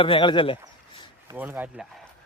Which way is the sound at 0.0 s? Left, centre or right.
Left.